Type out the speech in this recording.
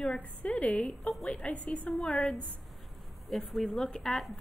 York City. Oh, wait, I see some words. If we look at